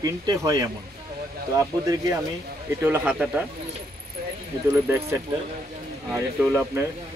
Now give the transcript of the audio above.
প্রিন্টে হয় এমন। তো আপুদেরকে আমি, এটা হলো হাতাটা, এটা হলো ব্যাক সাইডটা, আর এটা হলো আপনার।